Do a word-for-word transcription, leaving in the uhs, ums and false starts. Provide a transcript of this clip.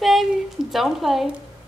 Baby, don't play.